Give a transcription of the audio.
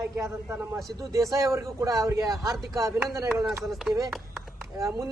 ಆಯ್ಕೆಯಾದಂಥ ನಮ್ಮ ಸಿದ್ದು ದೇಸಾಯಿ ಅವರಿಗೂ ಕೂಡ ಅವರಿಗೆ ಹಾರ್ದಿಕ ಅಭಿನಂದನೆಗಳನ್ನ ಸಲ್ಲಿಸ್ತೀವಿ. ಮುಂದೆ.